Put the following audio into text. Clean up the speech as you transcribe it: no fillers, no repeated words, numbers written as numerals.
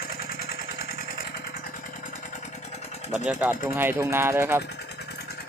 บรรยากาศทุ่งไฮ่ทุ่งนาเลยครับ